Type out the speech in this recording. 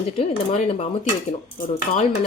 வந்துட்டு இந்த மாதிரி நம்ம அமுத்தி வைக்கணும். ஒரு கால் மணி.